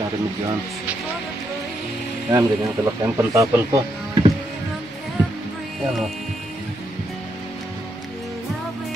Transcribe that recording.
Remedyohan. Yan, ganyan kalaki ang pantapal ko. Yan o.